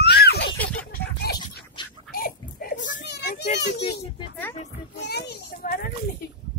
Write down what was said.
फिर से, फिर से, फिर से, फिर से, फिर से। तुम्हारा भी नहीं।